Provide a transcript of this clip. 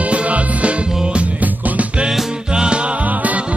Todas se ponen contentas.